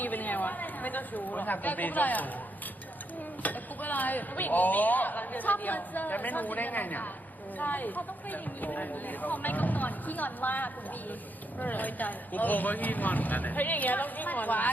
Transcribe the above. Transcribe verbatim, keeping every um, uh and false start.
เป็นไงวะ ไม่เจ้าชู้หรอก ผู้ชายกรุ๊ปบี แกกรุ๊ปอะไรอ่ะ แต่กรุ๊ปอะไร ผู้หญิง อ๋อ กรุ๊ปบีอะรักเดียว ชอบ ใจเดียว เพอเจอ แกไม่รู้ได้ไงเนี่ย ใช่ เขาต้องเป็นอย่างนี้เป็นอย่างนี้พอไม่ก็งอนขี้งอนมากคุณบี น้อยใจ กูโพก็ขี้งอนเหมือนกันเนี่ย เฮ้ยอย่างเงี้ยต้องขี้งอน